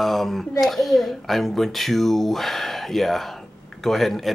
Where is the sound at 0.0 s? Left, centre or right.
Centre.